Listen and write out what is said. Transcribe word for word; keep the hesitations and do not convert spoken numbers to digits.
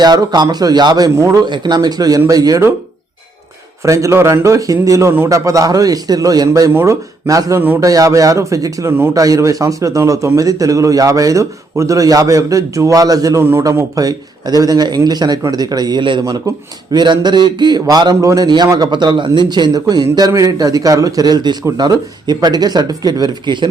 ఆరు, కామర్స్లో యాభై మూడు, ఎకనామిక్స్లో ఎనభై ఏడు, ఫ్రెంచ్లో రెండు, హిందీలో నూట పదహారు, హిస్టరీలో ఎనభై మూడు, మ్యాథ్స్లో నూట యాభై ఆరు, ఫిజిక్స్లో నూట ఇరవై, సంస్కృతంలో తొమ్మిది, తెలుగులో యాభై ఐదు, ఉర్దూలో యాభై ఒకటి, జువాలజీలో నూట ముప్పై. అదేవిధంగా ఇంగ్లీష్ అనేటువంటిది ఇక్కడ ఏ లేదు మనకు. వీరందరికీ వారంలోనే నియామక పత్రాలు అందించేందుకు ఇంటర్మీడియట్ అధికారులు చర్యలు తీసుకుంటున్నారు. ఇప్పటికే సర్టిఫికేట్ వెరిఫికేషన్.